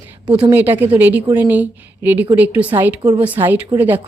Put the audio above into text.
প্রথমে এটাকে তো রেডি করে নেই, রেডি করে একটু সাইড করব। সাইড করে দেখো।